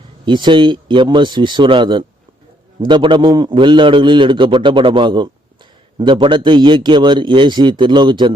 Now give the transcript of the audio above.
இசை MS Viswanathan. இந்த படமும் வெளிநாடுகளில் எடுக்கப்பட்ட படமாகும். இந்த படத்தை இயக்கியவர் AC Tirulokchandar.